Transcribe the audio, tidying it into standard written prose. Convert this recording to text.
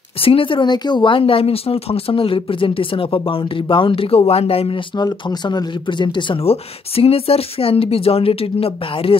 Signature भनेको one dimensional functional representation of a boundary, बाउन्ड्रीको one dimensional functional representation हो। Signature can be generated in a various